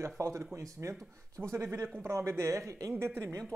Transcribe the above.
A falta de conhecimento que você deveria comprar uma BDR em detrimento.